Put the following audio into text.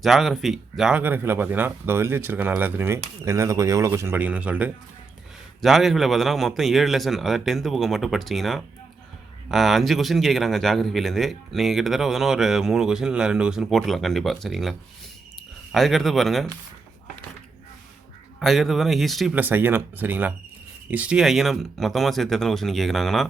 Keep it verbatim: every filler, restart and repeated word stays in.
Geography ஜாகிரஃபியில் பார்த்தீங்கன்னா இதை எழுதி வச்சிருக்கேன் எல்லாத்துலையுமே எந்தெந்த கொ- எவ்வளோ கொஷின் படிக்கணும்னு சொல்லிட்டு. ஜாகிரஃபியில் பார்த்தீங்கன்னா மொத்தம் ஏழு லெசன், அதாவது டென்த்து புக்கை மட்டும் படிச்சிங்கன்னா அஞ்சு கொஷின் கேட்குறாங்க ஜாகிரஃபிலேருந்து. நீங்கள் கிட்டத்தட்ட பார்த்தீங்கன்னா ஒரு மூணு கொஷின் இல்லை ரெண்டு கொஷின் போட்டுடலாம் கண்டிப்பாக, சரிங்களா? அதுக்கடுத்து பாருங்கள், அதுக்கடுத்து பார்த்தீங்கன்னா history plus INM, சரிங்களா? ஹிஸ்ட்ரி ஐஎன்எம் மொத்தமாக சேர்த்து எத்தனை கொஷின் கேட்குறாங்கன்னா?